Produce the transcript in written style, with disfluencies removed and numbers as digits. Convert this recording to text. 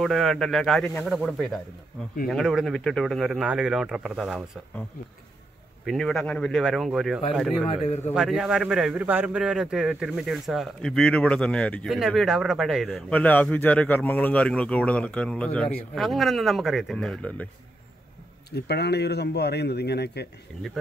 കൂടെ ഉണ്ടല്ലോ കാര്യം ഞങ്ങളുടെ കുടുംബം ഇതായിരുന്നു. ഞങ്ങൾ ഇവിടുന്ന് വിറ്റിട്ട് ഇവിടുന്ന് ഒരു 4 കിലോമീറ്റർ അപ്പുറത്താണ് താമസം. പിന്നെ ഇവിടെ അങ്ങനെ വലിയ വരവും കോരും പാരമ്പര്യം ഇവർ പാരമ്പര്യമായിട്ട് തിരുമ്മി ചികിത്സ. ഈ വീട് ഇവിടെ തന്നെയായിരിക്കും. പിന്നെ വീട് അവരുടെ പഴയ ഇത് തന്നെ. വല്ല ആഭിചാര കർമ്മങ്ങളും കാര്യങ്ങളൊക്കെ ഇവിടെ നടക്കാനുള്ള ചാൻസ് അങ്ങനൊന്നും നമുക്കറിയത്തില്ല. ഒന്നുമില്ലല്ലേ? ഇപ്പോഴാണ് ഈ ഒരു സംഭവം അറിയുന്നത് ഇങ്ങനെയൊക്കെ. ഇനിയിപ്പോ.